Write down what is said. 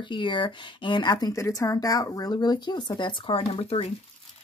Here, and I think that it turned out really, really cute. So that's card number 3.